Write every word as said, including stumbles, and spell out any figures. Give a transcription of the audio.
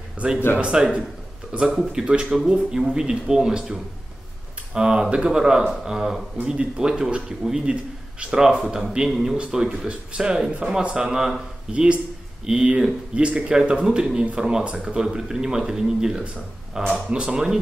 Зайти да. на сайт закупки точка гов и увидеть полностью а, договора, а, увидеть платежки, увидеть штрафы, там, пени, неустойки. То есть вся информация, она есть. И есть какая-то внутренняя информация, которой предприниматели не делятся, а, но со мной не